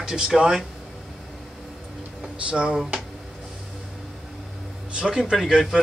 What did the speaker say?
ActiveSky. So it's looking pretty good, but